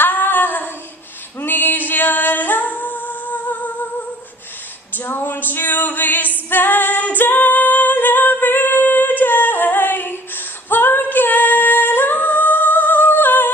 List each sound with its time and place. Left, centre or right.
0.0 s female singing: left
1.4 s singing: left
4.9 s a sound: left
6.5 s female singing: left